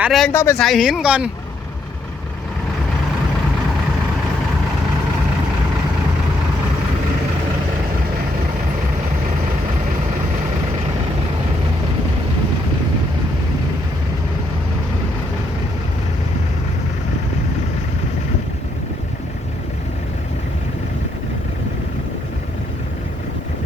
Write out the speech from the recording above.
ขาแรงต้องไปใส่หินก่อน